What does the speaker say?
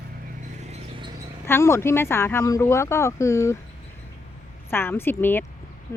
ทั้งหมดที่แม่สาทำรั้วก็คือ 30 เมตร